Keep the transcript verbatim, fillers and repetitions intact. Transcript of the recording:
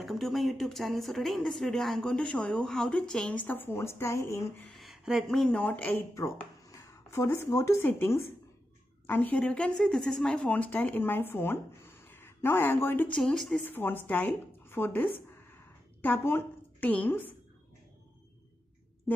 Welcome to my YouTube channel. So today in this video I am going to show you how to change the font style in Redmi Note eight Pro. For this, go to settings, and here you can see this is my font style in my phone. Now I am going to change this font style. For this, tap on themes.